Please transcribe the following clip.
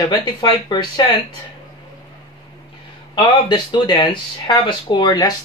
75% of the students have a score less